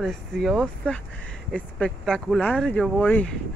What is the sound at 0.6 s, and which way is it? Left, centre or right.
Speech, left.